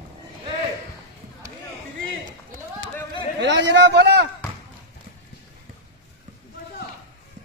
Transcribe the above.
Kailangan niyo na, bola!